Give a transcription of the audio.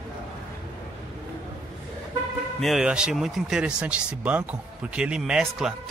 Meu, eu achei muito interessante esse banco, porque ele mescla